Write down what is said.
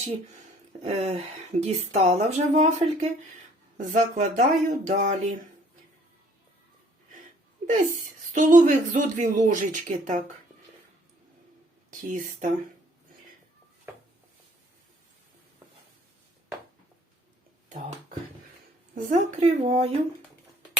Дістала вже вафельки, закладаю далі. Десь столових зо дві ложечки так тіста. Так, закриваю.